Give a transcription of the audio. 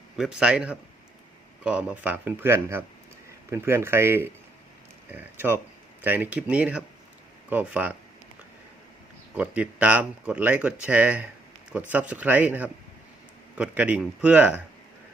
เว็บไซต์นะครับ ก็เอามาฝากเพื่อนๆครับ เพื่อนๆใคร ชอบใจในคลิปนี้นะครับ ก็ฝาก กดติดตาม กดไลค์ กดแชร์ กด Subscribe นะครับ กดกระดิ่งเพื่อ